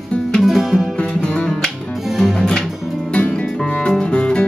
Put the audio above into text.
(no speech)